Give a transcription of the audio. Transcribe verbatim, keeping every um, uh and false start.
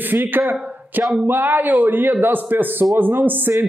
Significa que a maioria das pessoas não sente.